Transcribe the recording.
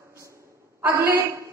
अगले।